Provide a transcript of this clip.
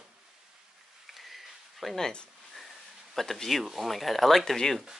Really nice. But the view, oh my god, I like the view.